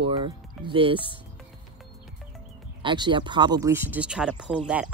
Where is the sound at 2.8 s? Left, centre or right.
Centre.